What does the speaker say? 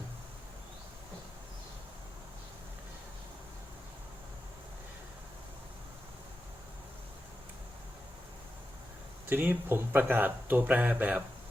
ทีนี้ผมประกาศตัวแปรแบบ